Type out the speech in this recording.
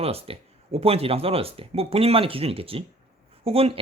떨어졌을 때, 5% 이상 떨어졌을 때, 뭐 본인만의 기준이 있겠지. 혹은.